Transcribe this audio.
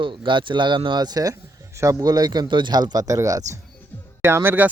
গাছ লাগানো আছে, সবগুলোই কিন্তু ঝালপাতের গাছ। আমের গাছ।